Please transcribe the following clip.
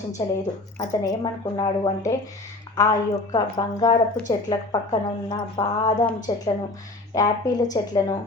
ఆలోచించలేదు. అతను ఏమనుకున్నాడు అంటే, ఆ యొక్క బంగారపు చెట్ల పక్కన ఉన్న బాదం చెట్లను, యాపిల్ చెట్లను.